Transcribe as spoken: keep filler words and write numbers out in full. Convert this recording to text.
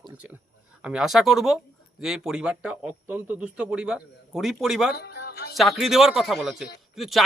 খুলছে না। আমি আশা করব যে এই পরিবারটা অত্যন্ত দুস্থ পরিবার, গরিব পরিবার, চাকরি দেওয়ার কথা বলেছে, কিন্তু।